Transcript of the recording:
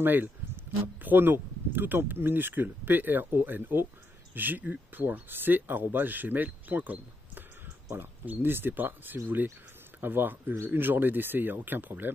Mail à prono, tout en minuscule, pronoju.c@gmail.com. Voilà, donc n'hésitez pas, si vous voulez avoir une journée d'essai, il n'y a aucun problème.